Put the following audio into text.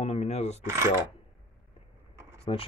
Он у меня застучал. Сначала.